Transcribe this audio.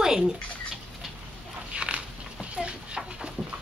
Doing?